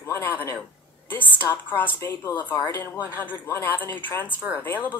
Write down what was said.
Avenue. This stop Cross Bay Boulevard and 101 Avenue transfer available.